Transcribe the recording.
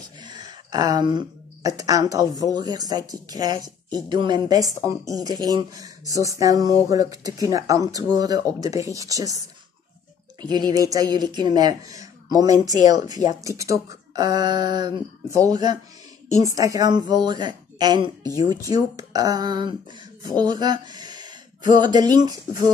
Het aantal volgers dat ik krijg. Ik doe mijn best om iedereen zo snel mogelijk te kunnen antwoorden op de berichtjes. Jullie weten, jullie kunnen mij momenteel via TikTok volgen, Instagram volgen en YouTube volgen. Voor de link voor